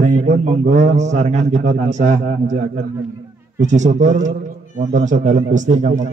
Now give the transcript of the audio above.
Pun monggo sesarengan kita tansah munjukaken puji syukur wonten dalem Gusti ingkang.